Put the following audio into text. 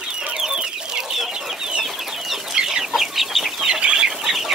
(no speech)